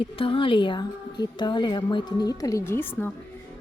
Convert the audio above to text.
Італія, Італія, Made in Italy, дійсно.